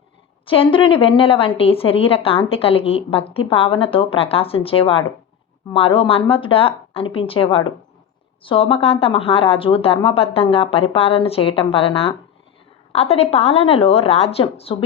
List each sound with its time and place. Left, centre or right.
0.4 s a woman's voice: left